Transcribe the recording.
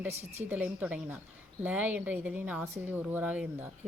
சிற்றிதழையும் தொடங்கினார். ல என்ற இதழின் ஆசிரியர்களில் ஒருவராக இருந்தார்.